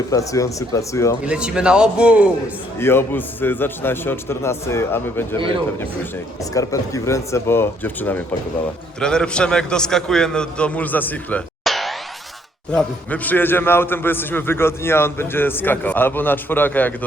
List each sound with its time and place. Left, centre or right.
0.1 s a man's voice: centre
1.2 s a man's voice: centre
2.7 s a man's voice: centre
6.5 s a man's voice: centre